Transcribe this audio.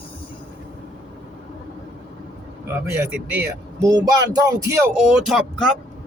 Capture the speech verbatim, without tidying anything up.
ไม่อยากติดหนี้อะหมู่บ้านท่องเที่ยวโอท็อปครับ